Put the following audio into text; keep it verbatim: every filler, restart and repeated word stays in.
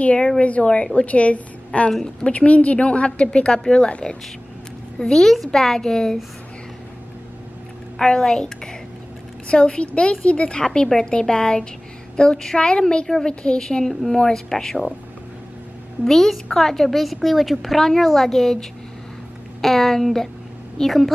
Resort, which is um, which means you don't have to pick up your luggage. These badges are like, so if you, they see this happy birthday badge, they'll try to make your vacation more special. These cards are basically what you put on your luggage, and you can put